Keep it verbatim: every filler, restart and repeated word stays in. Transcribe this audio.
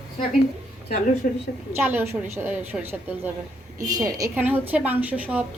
Soybean চালু সরিষা। চালেও সরিষা সরিষার তেল যাবে। ইসের এখানে হচ্ছে মাংস সব।